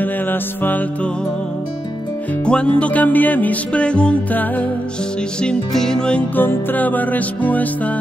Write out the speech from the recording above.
En el asfalto, cuando cambié mis preguntas y sin ti no encontraba respuestas.